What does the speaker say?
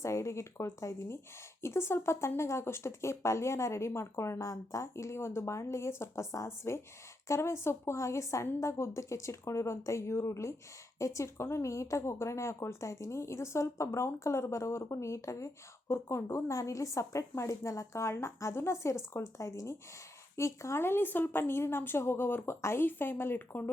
ಸೈಡಿಗೆ ಇಟ್ಕೊಳ್ತಾ ಇದ್ದೀನಿ. ಇದು ಸ್ವಲ್ಪ ತಣ್ಣಗಾಗೋಷ್ಟೊತ್ತಿಗೆ ಪಲ್ಯನ ರೆಡಿ ಮಾಡ್ಕೊಳ್ಳೋಣ ಅಂತ. ಇಲ್ಲಿ ಒಂದು ಬಾಣಲಿಗೆ ಸ್ವಲ್ಪ ಸಾಸಿವೆ, ಕರಿಬೇವು ಸೊಪ್ಪು, ಹಾಗೆ ಸಣ್ಣದಾಗಿ ಉದ್ದಕ್ಕೆ ಹೆಚ್ಚಿಟ್ಕೊಂಡಿರುವಂಥ ಈರುಳ್ಳಿ ಹೆಚ್ಚಿಟ್ಕೊಂಡು ನೀಟಾಗಿ ಒಗ್ಗರಣೆ ಹಾಕ್ಕೊಳ್ತಾ ಇದ್ದೀನಿ. ಇದು ಸ್ವಲ್ಪ ಬ್ರೌನ್ ಕಲರ್ ಬರೋವರೆಗೂ ನೀಟಾಗಿ ಹುರ್ಕೊಂಡು ನಾನಿಲ್ಲಿ ಸಪ್ರೇಟ್ ಮಾಡಿದ್ನಲ್ಲ ಕಾಳನ್ನ, ಅದನ್ನು ಸೇರಿಸ್ಕೊಳ್ತಾ ಇದ್ದೀನಿ. ಈ ಕಾಳಲ್ಲಿ ಸ್ವಲ್ಪ ನೀರಿನ ಅಂಶ ಹೋಗೋವರೆಗೂ ಹೈ ಫ್ಲೇಮಲ್ಲಿ ಇಟ್ಕೊಂಡು.